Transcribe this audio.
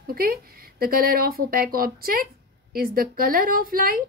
Okay, the color of opaque object is the color of light.